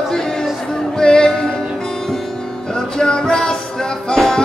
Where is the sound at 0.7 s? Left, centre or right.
Centre.